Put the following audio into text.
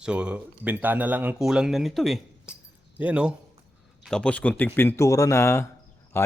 So, bintana lang ang kulang na nito eh. Yan oh. Tapos kunting pintura na.